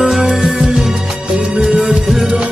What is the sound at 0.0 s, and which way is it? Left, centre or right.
Music, centre.